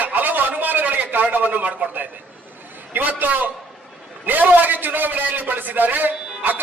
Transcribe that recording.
ಹಲವು ಅನುಮಾನಗಳಿಗೆ ಕಾರಣವನ್ನು ಮಾಡಿಕೊಡ್ತಾ ಇದೆ. ಇವತ್ತು ನೇರವಾಗಿ ಚುನಾವಣೆಯಲ್ಲಿ ಬಳಸಿದ್ದಾರೆ.